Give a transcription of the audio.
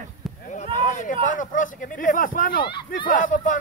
Πρόσεχε πάνω, πρόσεχε, μην Μη φας πάνω, μη φας. Μπράβο πάνω.